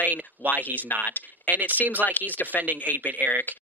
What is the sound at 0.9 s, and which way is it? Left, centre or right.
Speech, left.